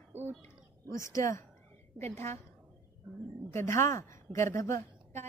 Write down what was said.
ऊँट। उष्ट। गधा। गधा, गर्दभ।